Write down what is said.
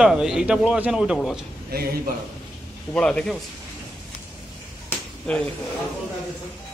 এইটা বড় আছে না ওইটা বড় আছে? এই বড়। বড় দেখে।